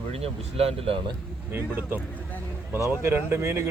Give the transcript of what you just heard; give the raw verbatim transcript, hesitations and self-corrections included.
വിഴിഞ്ഞം ഫിഷ്ലാൻഡിലാണ് മീൻപിടുത്തം. അപ്പോൾ നമുക്ക് രണ്ട് മീൻ.